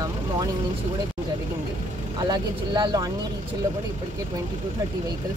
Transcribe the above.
Morning నుంచి కూడా జరిగింది. అలాగే జిల్లాల్లో అన్ని రీచ్ల్లో కూడా ఇప్పటికే 20 to 30 vehicles.